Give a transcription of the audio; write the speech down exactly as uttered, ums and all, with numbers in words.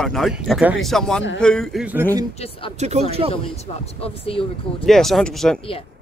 Don't know. You Okay. could be someone who, who's looking Just um, to cause trouble. sorry, I don't want to interrupt. Obviously, you're recording. Yes, one hundred percent. Yeah.